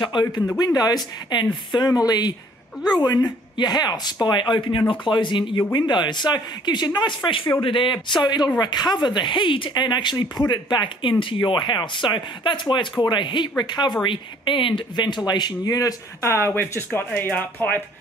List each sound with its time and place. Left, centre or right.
0.0 s speech: left
0.7 s speech: left
1.9 s speech: left
4.3 s speech: left
5.7 s speech: left
7.2 s speech: left
8.2 s speech: left
13.6 s speech: left
14.0 s speech: left
16.2 s speech: left